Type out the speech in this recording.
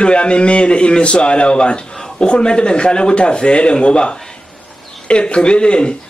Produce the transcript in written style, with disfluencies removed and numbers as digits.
Yami imile, imiswa labo bantu. Urhulumente bendihlale ukuthi avele ngoba ekugqibeleni.